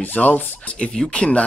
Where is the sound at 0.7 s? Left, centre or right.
Left.